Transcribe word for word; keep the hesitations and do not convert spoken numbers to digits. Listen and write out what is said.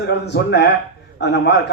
கலந்து சொன்னேன். அது நான்.